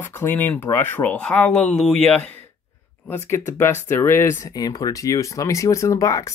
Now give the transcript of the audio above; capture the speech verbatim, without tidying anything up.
Cleaning brush roll. Hallelujah. Let's get the best there is and put it to use. Let me see what's in the box.